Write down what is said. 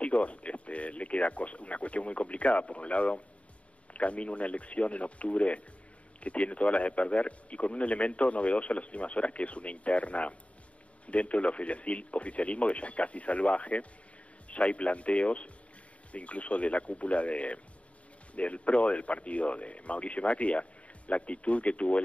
Le queda una cuestión muy complicada. Por un lado, camino una elección en octubre que tiene todas las de perder y con un elemento novedoso en las últimas horas, que es una interna dentro del oficialismo que ya es casi salvaje. Ya hay planteos incluso de la cúpula del PRO, del partido de Mauricio Macri, la actitud que tuvo el